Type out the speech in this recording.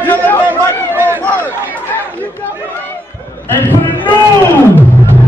And for the new.